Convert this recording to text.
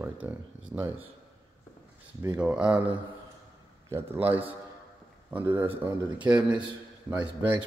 Right there. It's nice. It's a big old island. Got the lights under the cabinets. Nice back.